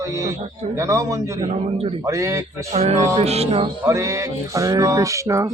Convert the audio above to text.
জ্ঞানমঞ্জুরি। জ্ঞানমঞ্জুরি। Hare Krishna. Hare Krishna. Hare Hare Krishna.